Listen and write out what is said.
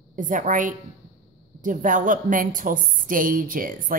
Is that right? Developmental stages.